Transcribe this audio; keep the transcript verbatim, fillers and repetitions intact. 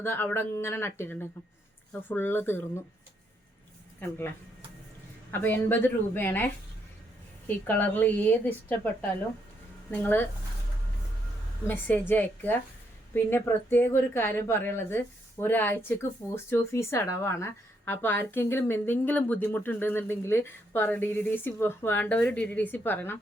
അവിടെ അങ്ങനെ നട്ടിട്ടുണ്ടായിരുന്നു, അത് ഫുള്ള് തീർന്നു, കണ്ടില്ലേ? അപ്പോൾ എൺപത് രൂപയാണേ. ഈ കളറിൽ ഏത് ഇഷ്ടപ്പെട്ടാലും നിങ്ങൾ മെസ്സേജ് അയക്കുക. പിന്നെ പ്രത്യേക ഒരു കാര്യം പറയാനുള്ളത്, ഒരാഴ്ചക്ക് പോസ്റ്റ് ഓഫീസ് അടവാണ്. അപ്പോൾ ആർക്കെങ്കിലും എന്തെങ്കിലും ബുദ്ധിമുട്ടുണ്ടെന്നുണ്ടെങ്കിൽ പറ, D T D C വേണ്ടവർ D T D C പറയണം.